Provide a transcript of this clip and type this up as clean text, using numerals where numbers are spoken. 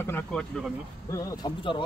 날것 같아, 집에 가면. 그래, 잠도 잘 와.